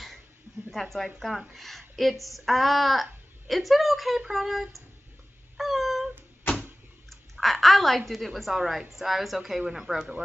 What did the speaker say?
That's why it's gone. It's an okay product. I liked it. It was all right. So I was okay when it broke. It